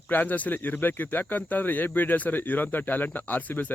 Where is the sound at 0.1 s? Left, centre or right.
Left.